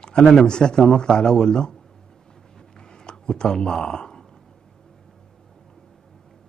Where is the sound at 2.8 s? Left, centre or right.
Centre.